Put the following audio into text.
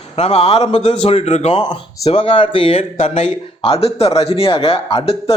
நம்ம ஆரம்பத்தில் சொல்லிட்டு இருக்கோம், சிவகார்த்திகேயன் தன்னை அடுத்த ரஜினியாக, அடுத்த